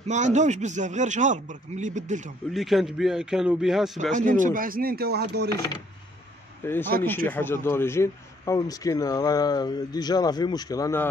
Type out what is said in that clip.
ما عندهمش بزاف، غير شهر برك ملي بدلتهم. واللي كانوا بها 7 سنين. عندهم 7 سنين تاع واحد d'origine. الإنسان يشري حاجة d'origine، هاو مسكين راه déjà راه في مشكل. أنا.